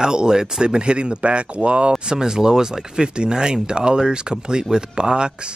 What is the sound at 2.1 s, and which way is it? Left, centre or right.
Speech, right.